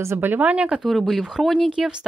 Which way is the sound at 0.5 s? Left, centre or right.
Right.